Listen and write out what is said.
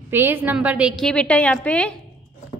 Page number देखिए बेटा यहाँ पे।